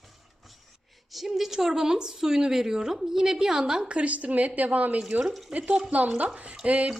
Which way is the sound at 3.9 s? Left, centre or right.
Right.